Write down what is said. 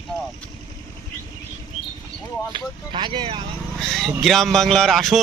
গ্রাম বাংলার আসল।